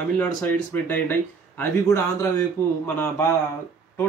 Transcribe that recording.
Tamil Nadu side spread అయ్యిండాయి. అవి కూడా ఆంధ్ర వైపు మన.